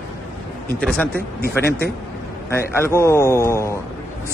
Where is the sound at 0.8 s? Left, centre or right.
Centre.